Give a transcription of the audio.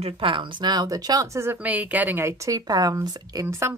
£100. Now, the chances of me getting a £2 in some